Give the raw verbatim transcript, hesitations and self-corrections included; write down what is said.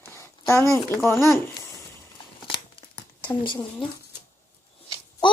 나는 이거는 잠시만요. 어?